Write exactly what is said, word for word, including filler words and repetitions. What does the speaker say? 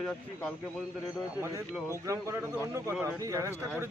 যাচ্ছি, কালকে পর্যন্ত রেড হয়েছে, আমাদের রেডগুলো হচ্ছে। প্রোগ্রাম করাটা তো অন্য কথা, আপনি অ্যারেস্টটা করে।